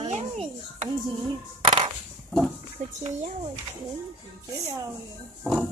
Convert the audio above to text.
Угу. Кучерявый. Кучерявые.